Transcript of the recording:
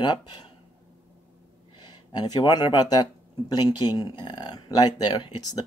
Up. And if you wonder about that blinking light there, it's the